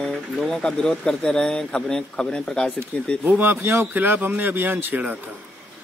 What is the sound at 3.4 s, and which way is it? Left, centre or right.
Speech, right.